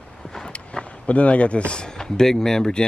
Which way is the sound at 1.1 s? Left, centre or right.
Left.